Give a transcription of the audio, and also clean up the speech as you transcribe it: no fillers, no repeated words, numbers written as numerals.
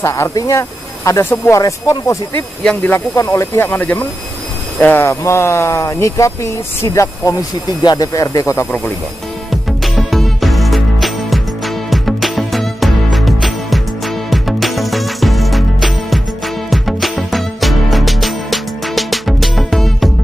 Artinya ada sebuah respon positif yang dilakukan oleh pihak manajemen menyikapi sidak Komisi 3 DPRD Kota Probolinggo.